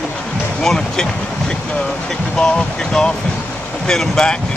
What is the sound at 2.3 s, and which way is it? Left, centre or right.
Speech, centre.